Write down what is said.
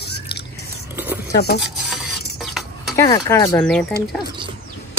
चपाउ। कहाँ काँडा धन्ने यता नि छ।